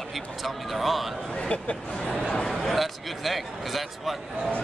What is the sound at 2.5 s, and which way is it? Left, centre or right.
Speech, centre.